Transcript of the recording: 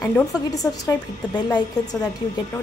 And don't forget to subscribe, hit the bell icon so that you get